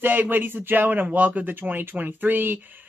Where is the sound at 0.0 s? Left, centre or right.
Right.